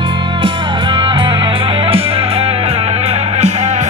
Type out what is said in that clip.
(no speech)